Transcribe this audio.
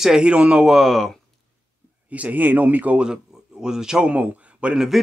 Said he don't know, he said he ain't know Miko was a chomo. But in the video,